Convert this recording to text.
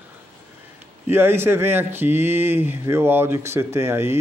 E aí você vem aqui, vê o áudio que você tem aí.